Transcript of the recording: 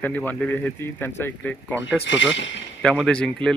त्यांनी बांधलेली आहे ती. त्यांचा इकडे कॉन्टेस्ट होतं, त्यामध्ये जिंकलेले.